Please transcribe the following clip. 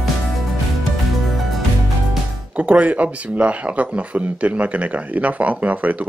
Ko kura ye, aw bisimila aw ka kunnafoni telima kɛnɛ kan. I n'a fɔ an kun y'a fɔ a ye cogo.